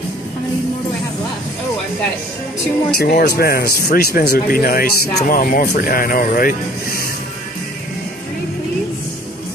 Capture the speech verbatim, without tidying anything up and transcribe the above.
How many more do I have left? Oh, I've got two more Two more spins. Free spins would be I really nice. Come on, more free. I know, right? Three, please.